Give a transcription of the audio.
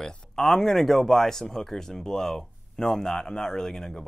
I'm gonna go buy some hookers and blow. No, I'm not. I'm not really gonna go.